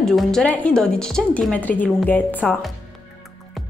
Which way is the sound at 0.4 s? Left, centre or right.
Centre.